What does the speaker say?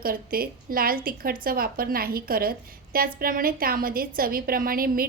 करते, लाल तिखटचा वापर नाही करत. त्याचप्रमाणे त्यामध्ये चवीप्रमाणे मीठ.